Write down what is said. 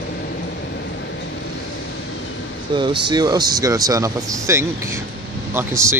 So we'll see what else is going to turn up. I think I can see